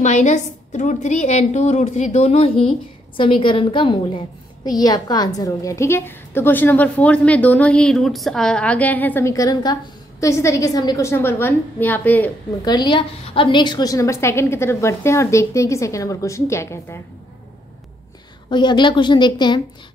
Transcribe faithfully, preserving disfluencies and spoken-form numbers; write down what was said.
Minus root three and two root three दोनों ही समीकरण का मूल है। तो ये आपका आंसर हो गया, ठीक है। तो question number fourth में दोनों ही रूट्स आ, आ गए हैं समीकरण का। तो इसी तरीके से हमने question number one यहाँ पे कर लिया। अब next question number second की तरफ बढ़ते हैं और देखते हैं कि second number question क्या कहता है। और ये अगला क्वेश्चन देखते हैं।